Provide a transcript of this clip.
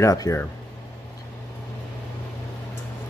Up here.